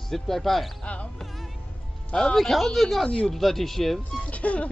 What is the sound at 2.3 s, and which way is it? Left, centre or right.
Speech, centre.